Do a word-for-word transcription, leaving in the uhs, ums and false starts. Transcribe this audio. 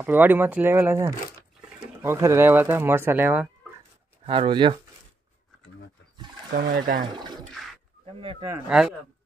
આપણે વાડીમાંથી લેવેલા છે ને, વખતે લેવા હતા મરસા લેવા. સારું લ્યો, ટમેટા. ટમેટા. આ.